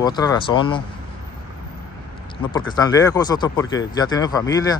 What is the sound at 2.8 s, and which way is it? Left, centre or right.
Speech, centre.